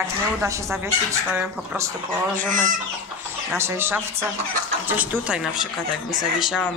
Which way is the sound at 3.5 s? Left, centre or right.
Centre.